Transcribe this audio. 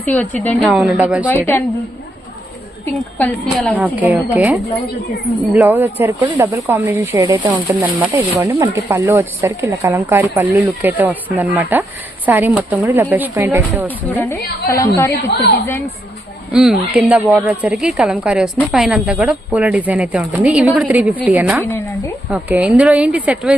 వచ్చిందండి. అవును, double white and pink కలిసి అలా వచ్చిందండి. బ్లౌజ్ వచ్చేసి బ్లౌజ్ వచ్చేసరికి కూడా double combination shade అయితే ఉంటుందన్నమాట. ఇదిగోండి, మనకి పళ్ళు వచ్చేసరికి ఇలా కలంకారీ పళ్ళు లుక్ అయితే వస్తుందన్నమాట. శారీ మొత్తం కూడా ఇలా బ్రష్ పెయింట్ అయితే వస్తుంది. చూడండి, కలంకారీ విత్ డిజైన్స్. కింద బార్డర్ వచ్చేసరికి కలంకారీ వస్తుంది. పైన అంతా కూడా పూల డిజైన్ అయితే ఉంటుంది. ఇవి కూడా 350 అన్నా? అండి. ఓకే, ఇందులో ఏంటి సెట్ వైజ్?